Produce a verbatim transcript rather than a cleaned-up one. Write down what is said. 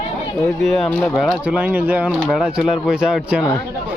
এই দিয়ে আমাদের ভেড়া চুলাই গেছে, এখন ভেড়া চুলার পয়সা উঠছে না।